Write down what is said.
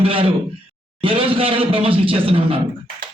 గారు ఏ రోజు car promotion ఇచ్చేస్తూనే ఉన్నారు.